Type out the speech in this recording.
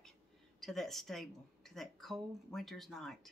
To that stable, to that cold winter's night.